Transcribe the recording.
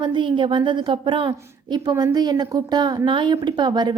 வந்து இங்கே வந்ததுக்கப்புறம் இப்போ வந்து என்னை கூப்பிட்டா நான் எப்படிப்பா வருவேன்?